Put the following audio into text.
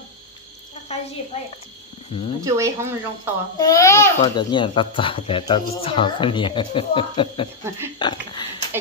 Cái gì vậy? Chú ấy không rong to. Có được nhỉ, ta tao cái tao tao cái nhỉ.